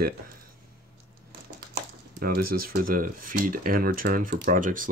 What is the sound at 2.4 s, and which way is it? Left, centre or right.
Speech, right.